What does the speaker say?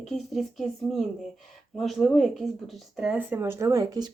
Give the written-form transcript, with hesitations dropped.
Якісь різкі зміни, можливо, якісь будуть стреси, можливо, якісь.